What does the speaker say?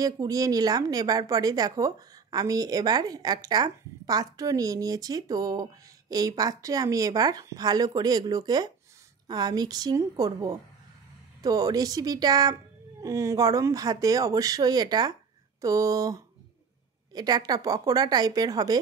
কুড়িয়ে নিলাম। নেবার পরে দেখো আমি এবার একটা পাত্র নিয়ে নিয়েছি। তো এই পাত্রে আমি এবার ভালো করে এগুলোকে মিক্সিং করব। তো রেসিপিটা গরম ভাতে অবশ্যই এটা, তো এটা একটা পকোড়া টাইপের হবে।